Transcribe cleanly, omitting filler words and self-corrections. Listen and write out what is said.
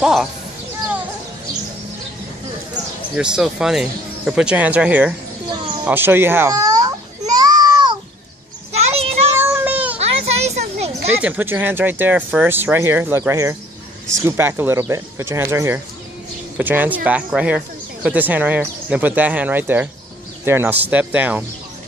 Off. No. You're so funny. Here, put your hands right here. No. I'll show you how. No. No. Daddy, you know me. I want to tell you something. Peyton, put your hands right there first. Right here. Look, right here. Scoot back a little bit. Put your hands right here. Put your hands back right here. Put this hand right here. Then put that hand right there. There, now step down.